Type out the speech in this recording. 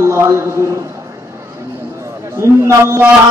ইন্নাল্লাহ।